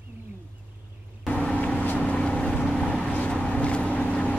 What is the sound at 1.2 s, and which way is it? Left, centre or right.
Vehicle, left.